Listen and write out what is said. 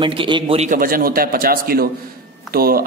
के एक बोरी का वजन होता है 50 किलो, तो।